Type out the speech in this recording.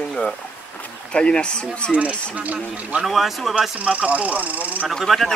Talina simu, sirina simu. Wano wansi we basima akabowa kano kwe batadde.